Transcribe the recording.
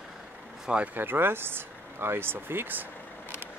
5 headrests, ISOFIX.